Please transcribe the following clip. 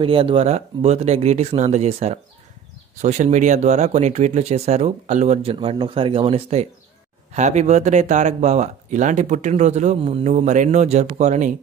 Media ద్వారా birthday గ్రీటింగ్స్ను అందజేశారు. Social media ద్వారా కొన్ని ట్వీట్లు చేశారు అల్లు అర్జున్. వాటిని ఒకసారి గమనిస్తే, హ్యాపీ బర్త్డే తారక్ బావా, ఇలాంటి పుట్టినరోజులు నువ్వు మరెన్నో జరుపుకోవాలని.